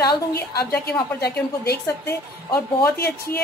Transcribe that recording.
डाल दूंगी, आप जाके वहाँ पर जाके उनको देख सकते हैं और बहुत ही अच्छी है।